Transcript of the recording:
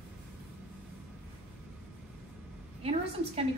Aneurysms can be